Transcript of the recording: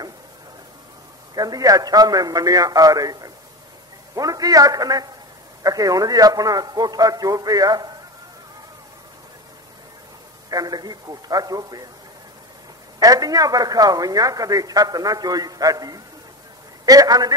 کہندی ہے، اچھا میں منیا آ رہے ہن، ہن کی آکھنا؟ اکھے ہن جی اپنا کوٹھا چو پیا۔ کہن لگی، کوٹھا چو پیا؟ ایڈیاں ورکھا ہوئیاں، کدے چھت نہ چوئی ساڈی۔ ایہہ۔